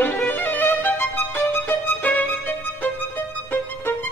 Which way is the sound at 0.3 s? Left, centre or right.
Left.